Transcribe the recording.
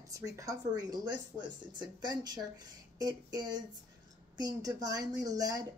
It's recovery, listless, it's adventure. It is being divinely led.